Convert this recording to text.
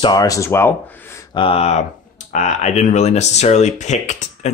Stars as well. I didn't really necessarily pick.